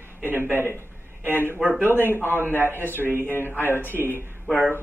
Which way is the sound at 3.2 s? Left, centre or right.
Left.